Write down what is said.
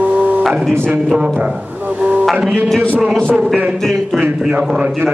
Ali di sen tɔgɔ ta. Alu ye den sɔrɔmuso bɛɛ den to yen duɲa kɔrɔ jinɛ.